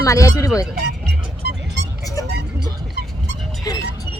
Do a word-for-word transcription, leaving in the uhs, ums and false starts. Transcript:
മലയാറ്റൂര് പോയത്.